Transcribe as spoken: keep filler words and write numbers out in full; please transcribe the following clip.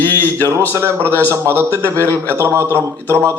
ഈ ജെറൂസലേം പ്രദേശം മതത്തിന്റെ പേരിൽ എത്രമാത്രം ഇത്രമാത്രം.